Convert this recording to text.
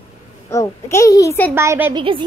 Oh, okay, he said bye-bye because he